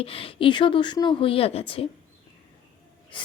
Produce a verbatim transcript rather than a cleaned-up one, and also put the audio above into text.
ঈষদুষ্ণ হইয়া গেছে।